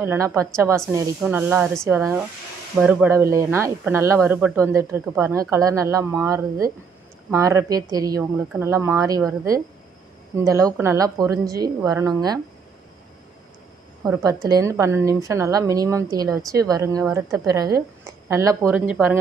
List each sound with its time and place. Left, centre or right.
0.0 s a woman's voice: centre
10.3 s a woman's voice: centre
14.1 s a woman's voice: centre